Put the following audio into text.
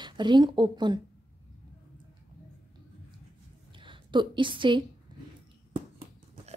Ring open, तो इससे।